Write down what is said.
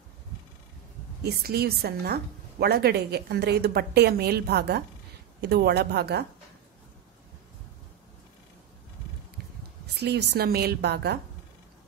ಈ ಸ್ಲೀವ್ಸನ್ನು ಒಳಗಡೆಗೆ, ಅಂದರೆ ಇದು ಬಟ್ಟೆಯ ಮೇಲ್ಭಾಗ, ಇದು ಒಳಭಾಗ, ಸ್ಲೀವ್ಸ್ನ ಮೇಲ್ಭಾಗ.